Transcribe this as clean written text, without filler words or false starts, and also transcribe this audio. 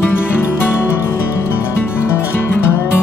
(no speech)